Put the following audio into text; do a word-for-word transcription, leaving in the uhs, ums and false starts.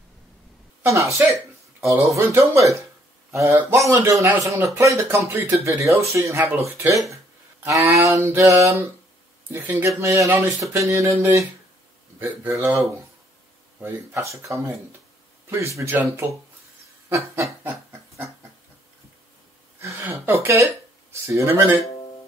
And that's it. All over and done with. Uh, what I'm gonna do now is I'm gonna play the completed video so you can have a look at it. And um, you can give me an honest opinion in the bit below, where you can pass a comment. Please be gentle. Okay, see you in a minute.